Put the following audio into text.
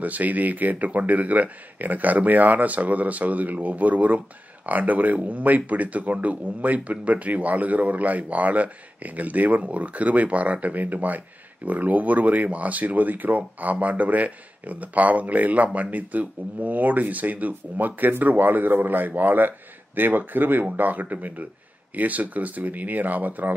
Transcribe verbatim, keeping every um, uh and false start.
இந்த செய்தியை கேட்டுக்கொண்டிருக்கிற எனக்கு அருமையான சகோதர சகோதரிகள் ஒவ்வொருவரும் ஆண்டவரை உம்மை பிடித்து கொண்டு உம்மை பின்பற்றி வாழுகிறவர்களாய் வாழ எங்கள் தேவன் ஒரு கிருபை பாராட்ட வேண்டுமாய் இவர்கள் ஒவ்வொருவரையும் ஆசீர்வதிக்கிறோம். ஆமாண்டவரே, இந்த பாவங்களை எல்லாம் மன்னித்து உம்மோடு இசைந்து உமக்கென்று வாழுகிறவர்களாய் வாழ தேவ கிருபை உண்டாகட்டும் என்று இயேசு கிறிஸ்துவின் இனிய நாமத்தினால்.